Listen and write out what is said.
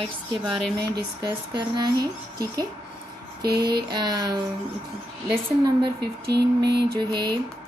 के बारे में डिस्कस करना है, ठीक है, कि लेसन नंबर 15 में जो है।